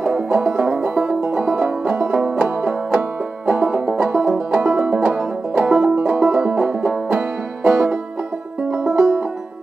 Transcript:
(no speech)